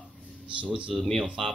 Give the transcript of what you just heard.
手指没有发。